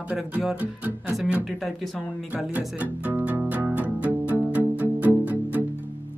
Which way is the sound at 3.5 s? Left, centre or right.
Right.